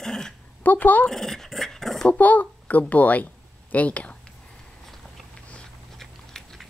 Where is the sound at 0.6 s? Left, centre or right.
Left.